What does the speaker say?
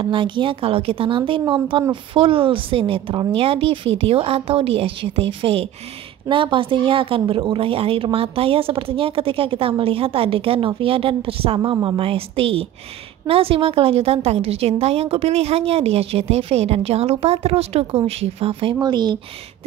Lagi ya kalau kita nanti nonton full sinetronnya di video atau di SCTV. Nah, pastinya akan berurai air mata ya sepertinya ketika kita melihat adegan Novia dan bersama Mama Esti. Nah, simak kelanjutan Takdir Cinta yang Kupilih hanya di SCTV dan jangan lupa terus dukung Syifa Family.